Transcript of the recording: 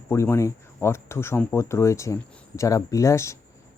পরিমাণে অর্থ সম্পদ রয়েছে, যারা বিলাস।